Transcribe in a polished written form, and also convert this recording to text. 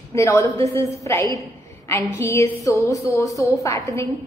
Then all of this is fried and ghee is so, so, so fattening.